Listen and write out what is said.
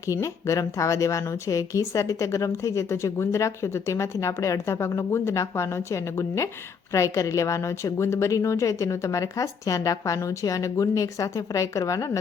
ઘીને ગરમ થવા દેવાનું છે. ઘી સારી રીતે ગરમ થઈ જાય તો જે ગુંદ રાખ્યો તો તેમાંથી આપણે અડધા ભાગનો ગુંદ નાખવાનો છે અને ગુંદને ફ્રાય કરી લેવાનો છે. ગુંદ બરી ન જાય તેનું તમારે ખાસ ધ્યાન રાખવાનું છે અને ગુંદને એકસાથે ફ્રાય કરવાનો.